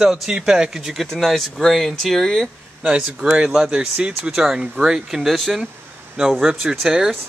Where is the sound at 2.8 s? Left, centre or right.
Right.